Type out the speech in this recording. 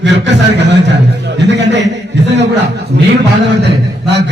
మీరు ఒక్కసారి గమనించాలి. ఎందుకంటే నిజంగా కూడా నేను బాధపడితే నా.